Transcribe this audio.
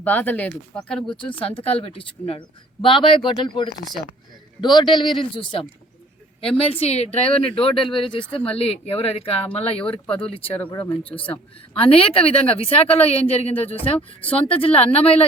బాధ లేదు, పక్కన కూర్చొని సంతకాలు పెట్టించుకున్నాడు. బాబాయ్ గొడ్డలపోటు చూసాం, డోర్ డెలివరీలు చూసాం. ఎమ్మెల్సీ డ్రైవర్ని డోర్ డెలివరీ చేస్తే మళ్ళీ ఎవరు అది మళ్ళీ ఎవరికి పదవులు ఇచ్చారో కూడా మేము చూసాం. అనేక విధంగా విశాఖలో ఏం జరిగిందో చూసాం. సొంత జిల్లా అన్నమయ్యలో.